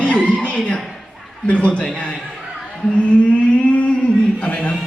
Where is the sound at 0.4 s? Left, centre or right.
Left.